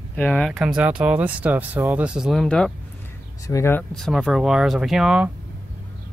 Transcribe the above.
And that comes out to all this stuff. So all this is loomed up. So we got some of our wires over here.